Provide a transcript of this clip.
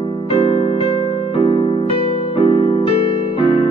(no speech)